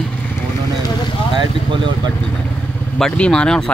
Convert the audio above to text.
उन्होंने फायर भी खोले और बट भी मारे। बट भी मारे और।